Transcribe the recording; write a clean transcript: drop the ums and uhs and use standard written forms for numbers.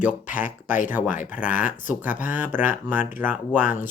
ยกแพ็คไปถวายพระสุขภาพระมัดระวัง